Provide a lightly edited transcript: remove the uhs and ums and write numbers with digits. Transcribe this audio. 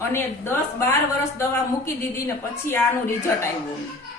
અને 10-12 વર્ષ દવા મૂકી દીધી ને પછી આનું રિઝલ્ટ આવ્યું.